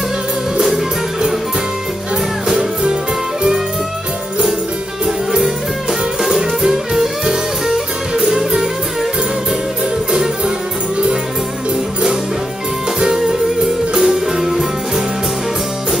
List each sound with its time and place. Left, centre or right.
5.0 s music: centre
6.6 s music: right
8.4 s music: right
13.9 s music: centre